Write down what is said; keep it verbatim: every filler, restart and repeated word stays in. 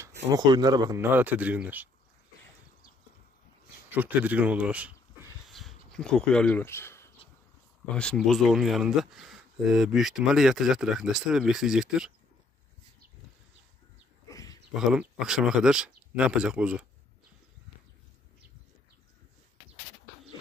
Ama koyunlara bakın ne kadar tedirginler. Çok tedirgin oldular. Çünkü kokuyu alıyorlar. Bakın şimdi Bozo onun yanında e, büyük ihtimalle yatacaktır arkadaşlar ve bekleyecektir. Bakalım akşama kadar ne yapacak Bozo.